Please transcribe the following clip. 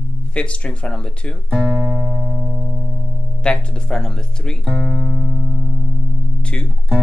Fifth string fret number 2, back to the fret number 3, 2.